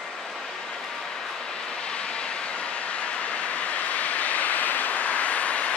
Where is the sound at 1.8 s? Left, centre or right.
Centre.